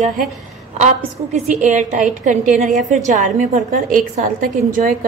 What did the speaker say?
है। आप इसको किसी air tight container या फिर जार में भरकर एक साल तक एंजॉय कर।